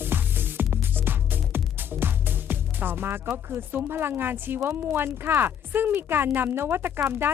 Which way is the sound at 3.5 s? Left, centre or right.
Right.